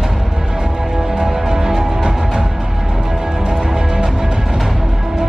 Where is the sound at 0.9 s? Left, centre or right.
Centre.